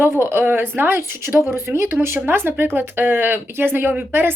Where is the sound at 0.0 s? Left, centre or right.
Right.